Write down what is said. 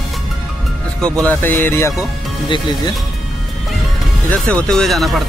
इसको बोला जाता है ये एरिया को, देख लीजिए इधर से होते हुए जाना पड़ता।